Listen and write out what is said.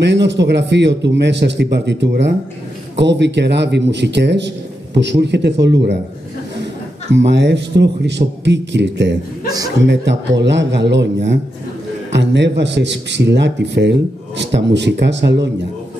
Μένω στο γραφείο του μέσα στην παρτιτούρα, κόβει και ράβει μουσικές που σου έρχεται θολούρα. Μαέστρο χρυσοπίκυλτε, με τα πολλά γαλόνια, ανέβασες ψηλά τη ΦΕΛ στα μουσικά σαλόνια.